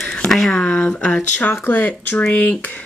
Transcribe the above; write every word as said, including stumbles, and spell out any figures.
I have a chocolate drink.